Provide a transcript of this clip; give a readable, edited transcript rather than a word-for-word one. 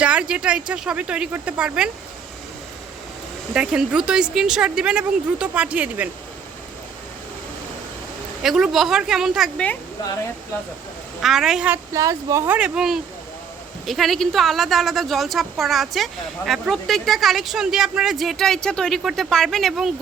যার যেটা ইচ্ছা সবই তৈরি করতে পারবেন। দেখেন, দ্রুত স্ক্রিনশট দিবেন এবং দ্রুত পাঠিয়ে দিবেন। এগুলো বহর কেমন থাকবে? 2.5 হাত প্লাস আছে। 2.5 হাত প্লাস বহর এবং এখানে কিন্তু আলাদা আলাদা জলছাপ করা আছে। প্রত্যেকটা কালেকশন দিয়ে আপনারা যেটা ইচ্ছা তৈরি করতে পারবেন এবং।